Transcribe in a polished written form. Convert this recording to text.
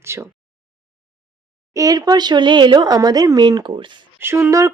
এরপর চলে এলো আমাদের মেন কোর্স। সুন্দর।